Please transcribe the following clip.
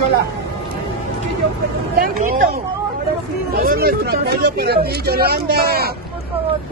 Tantito. Todo nuestro apoyo para ti, Yolanda. Por favor.